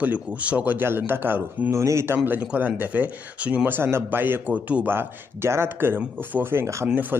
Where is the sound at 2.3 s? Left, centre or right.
Centre.